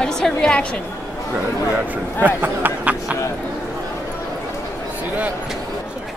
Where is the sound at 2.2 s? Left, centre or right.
Right.